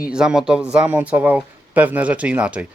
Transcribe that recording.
zamocował pewne rzeczy inaczej.